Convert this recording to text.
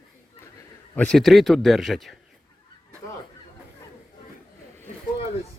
Оці три тут держать. Так. І палець.